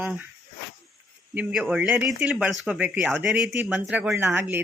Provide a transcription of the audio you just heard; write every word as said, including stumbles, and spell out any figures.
ನಿಮಗೆ ಒಳ್ಳೆ ರೀತಿಲಿ ಬಳಸ್ಕೋಬೇಕು. ಯಾವುದೇ ರೀತಿ ಮಂತ್ರಗಳನ್ನ ಆಗಲಿ.